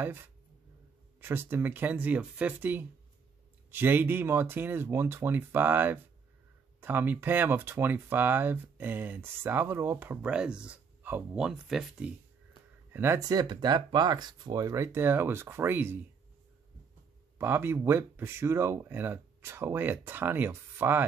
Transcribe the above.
Triston McKenzie of 50. JD Martinez, 125. Tommy Pham of 25. And Salvador Perez of 150. And that's it. But that box, boy, right there, that was crazy. Bobby Witt, Prosciutto, and a Shohei Ohtani of 5.